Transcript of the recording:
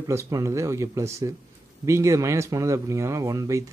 Plus பண்ணுது. Okay, plus. பிங்கிறது minus பண்ணுது அப்படிங்கிறதுனால 1 பை.